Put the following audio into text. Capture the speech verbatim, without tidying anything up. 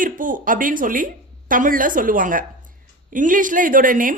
பூ அப்படின்னு சொல்லி தமிழில் சொல்லுவாங்க. இங்கிலீஷில் இதோட நேம்.